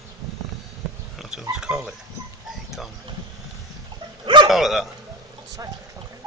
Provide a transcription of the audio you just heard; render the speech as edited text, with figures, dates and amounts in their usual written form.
What do you want to call it? Aegon. Call it that.